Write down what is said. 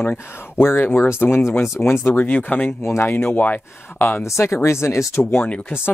Wondering when's the review coming? Well, now you know why. The second reason is to warn you, because